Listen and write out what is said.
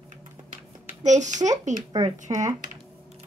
They should be, Bertrand.